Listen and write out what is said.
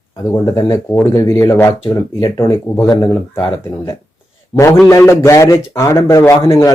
അതുകൊണ്ട് തന്നെ കോടികൾ വിലയുള്ള വാച്ചുകളും ഇലക്ട്രോണിക് ഉപകരണങ്ങളും താരത്തിനുണ്ട്. മോഹൻലാലിന്റെ ഗാരേജ് ആഡംബര വാഹനങ്ങളാൽ.